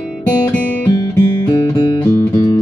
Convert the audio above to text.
(no speech)